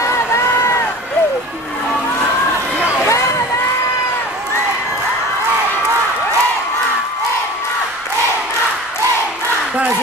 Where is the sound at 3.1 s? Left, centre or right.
Left.